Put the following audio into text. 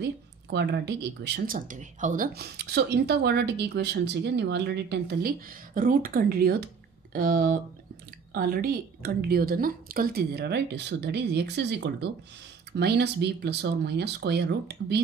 Quadratic equations ಅಂತೀವಿ, ಹೌದಾ? So ಇಂಥ ಕ್ವಾಡ್ರಾಟಿಕ್ ಈಕ್ವೇಷನ್ಸಿಗೆ ನೀವು already ಟೆಂತಲ್ಲಿ root ಕಂಡುಹಿಡಿಯೋದು already ಕಂಡುಹಿಡಿಯೋದನ್ನು ಕಲ್ತಿದ್ದೀರಾ, right? So that is x is equal to minus b plus or minus square root b.